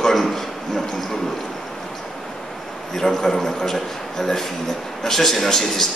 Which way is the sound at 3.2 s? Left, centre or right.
Centre.